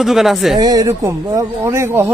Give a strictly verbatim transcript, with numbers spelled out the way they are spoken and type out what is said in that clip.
দোকান আছে এরকম অনেক।